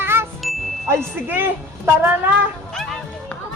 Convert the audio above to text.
Ay sige, tara na!